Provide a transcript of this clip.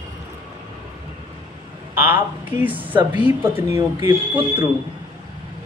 आपकी सभी पत्नियों के पुत्र।